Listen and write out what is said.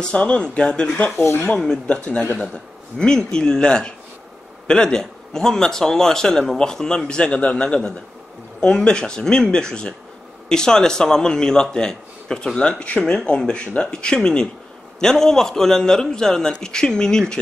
İnsanın qəbirdə olma müddəti nə qədərdir? Min illər. Belə deyək, Muhammed sallallahu əleyhi və səlləmin vaxtından bizə qədər nə qədərdir? 15 əsr, 1500 il. İsa əleyhissalamın milad deyək, götürülən 2015 ildə 2000 il. Yəni o vaxt ölənlərin üzərindən 2000 il keçib.